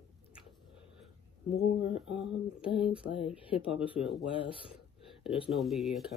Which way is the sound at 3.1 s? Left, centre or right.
Centre.